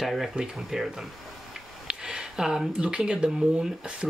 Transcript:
Directly compare them. Looking at the moon through